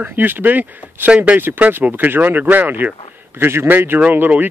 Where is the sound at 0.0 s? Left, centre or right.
Right.